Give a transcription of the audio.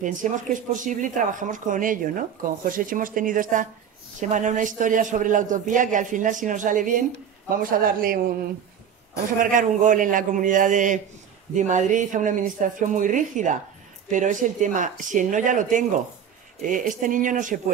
Pensemos que es posible y trabajamos con ello, ¿no? Con Josecho hemos tenido esta semana una historia sobre la utopía que al final, si nos sale bien, vamos a marcar un gol en la Comunidad de Madrid a una administración muy rígida. Pero es el tema, si el no ya lo tengo, este niño no se puede.